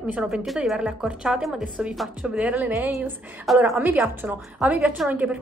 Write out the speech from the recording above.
Mi sono pentita di averle accorciate, ma adesso vi faccio vedere le nails. Allora, a me piacciono anche perché